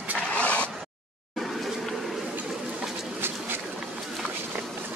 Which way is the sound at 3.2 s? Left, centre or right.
Right.